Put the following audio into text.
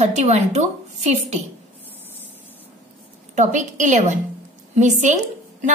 31 to 50. Topic 11, missing.